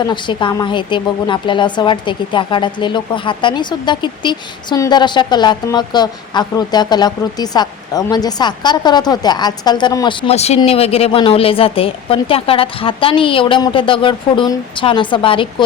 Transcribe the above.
नक्षीकाम आहे ते बघून आपल्याला असं वाटते की त्या काळातले लोक हाताने सुद्धा किती सुंदर अशा कलात्मक आकृत्या, कलाकृती म्हणजे साकार करत होत्या. आजकाल तर मशीननी वगैरे बनवले जाते, पण त्या काळात हाताने एवढे मोठे दगड फोडून छान असं बारीक.